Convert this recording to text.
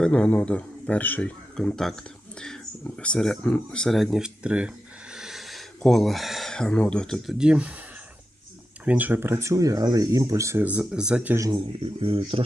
Аноду, перший контакт, середніх три кола аноду, то тоді він ще працює, але імпульси затяжні, трошки.